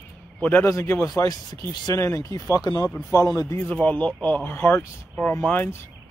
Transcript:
But that doesn't give us license to keep sinning and keep fucking up and following the deeds of our hearts or our minds.